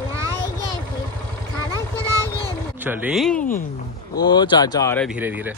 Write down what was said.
आएंगे फिर खाना खिलाएंगे। चलें, वो चाचा आ रहे धीरे धीरे।